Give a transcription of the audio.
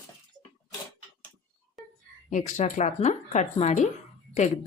Extra ಕ್ಲಾತ್ನ cut ಮಾಡಿ ತೆಗೆದು.